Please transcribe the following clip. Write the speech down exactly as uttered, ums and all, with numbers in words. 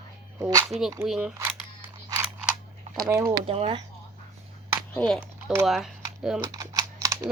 โห Phoenix Wing ทำไมโหดจังวะ เนี่ยตัวเริ่ม